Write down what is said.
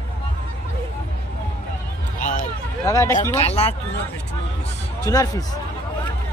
কাকা, এটা কি মাছ? চুনার ফিশ।